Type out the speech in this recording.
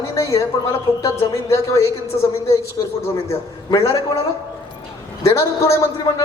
नाही आहे, पण मला फुकटात जमीन द्या किंवा 1 इंच जमीन द्या, 1 स्क्वेअर फूट जमीन द्या. मिळणार आहे कोणाला? देणार आहे कोणी मंत्रिमंडळ?